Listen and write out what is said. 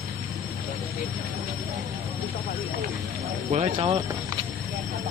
Boleh calo.